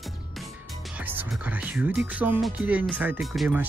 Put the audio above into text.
はい、それからヒューディクソンも綺麗に咲いてくれまし